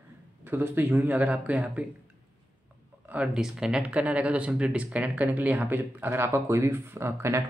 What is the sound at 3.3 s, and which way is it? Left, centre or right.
Speech, centre.